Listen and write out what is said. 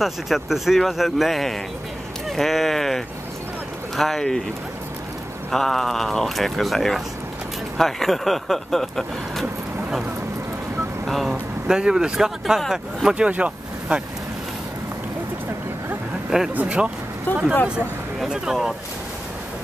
たせちゃってすいませんね。はい。ああ、おはようございます。はい。大丈夫ですか？はいはい。持ちましょう。はい。そう？猫。